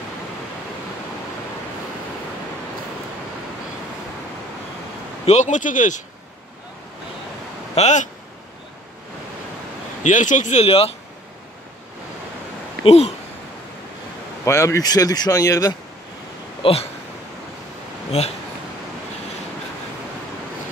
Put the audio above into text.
Yok mu çıkış? Ha? Yer çok güzel ya. Bayağı bir yükseldik şu an yerden. Oh.